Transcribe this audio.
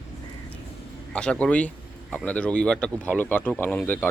আশা করি আপনাদের রবিবারটা খুব ভালো কাটুক, আনন্দে কাটুক।